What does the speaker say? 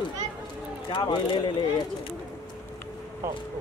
क्या बात है। ले ले ले, अच्छा।